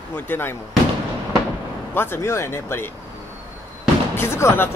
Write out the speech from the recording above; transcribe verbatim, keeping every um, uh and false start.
もう行ってないもん。ばあちゃん見ようやね、やっぱり。気づくわな。